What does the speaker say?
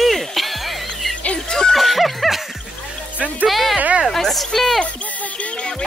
Une toupie! C'est une toupie, Un sifflet!